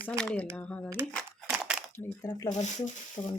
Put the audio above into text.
ನಡೆಯಲ್ಲ. ಹಾಗಾಗಿ ಈ ಥರ ಫ್ಲವರ್ಸು ತೊಗೊಂಡೆ.